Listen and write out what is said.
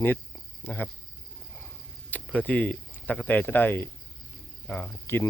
นิดนะครับ เพื่อที่ตั๊กแตนจะได้ กิน